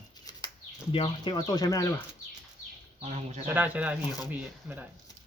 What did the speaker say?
เดี๋ยวเช็ค auto ใช้ไม่ได้หรือเปล่า เอาละผมใช้ ใช้ได้ใช้ได้พี่ของพี่ไม่ได้